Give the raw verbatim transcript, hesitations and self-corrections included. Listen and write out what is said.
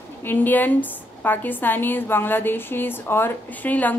Indians, Pakistanis, Bangladeshis और श्रीलंका।